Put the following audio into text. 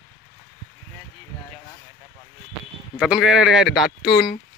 দাঁতন কেনেকৈ দেখাই দে, দাঁতোন।